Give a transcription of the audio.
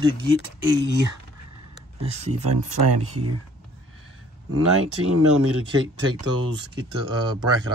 To get a, let's see if I can find it here. 19 millimeter, take those, get the bracket.